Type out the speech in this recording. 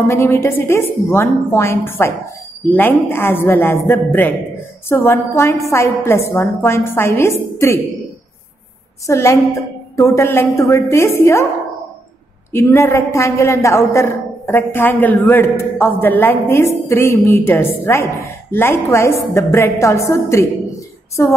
Many meters it is? 1.5. Length as well as the breadth. So 1.5 plus 1.5 is 3. So length, total length width is here. Inner rectangle and the outer rectangle width of the length is 3 meters, right? Likewise, the breadth also 3. So